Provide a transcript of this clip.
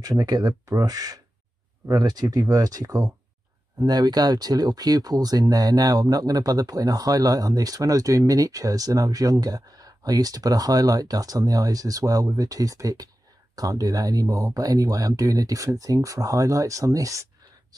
I'm trying to get the brush relatively vertical. And there we go, two little pupils in there. Now, I'm not going to bother putting a highlight on this. When I was doing miniatures and I was younger, I used to put a highlight dot on the eyes as well with a toothpick. Can't do that anymore. But anyway, I'm doing a different thing for highlights on this.